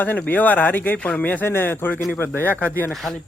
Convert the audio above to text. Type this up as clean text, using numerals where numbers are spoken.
છે ને બે વાર હારી ગઈ, પણ મેં છે ને થોડીક એની પર દયા ખાધી અને ખાલી.